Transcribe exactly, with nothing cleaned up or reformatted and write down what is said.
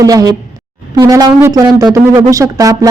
आहेत. पिना लावून घेतल्यानंतर तुम्ही बघू शकता आपला.